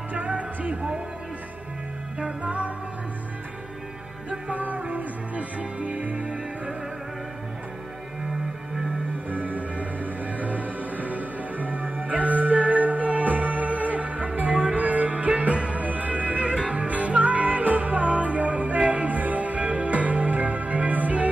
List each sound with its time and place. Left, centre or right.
0.1 s music: right
2.1 s music: right
4.3 s music: right
9.3 s music: right